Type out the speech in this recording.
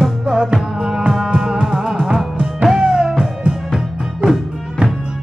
정거장.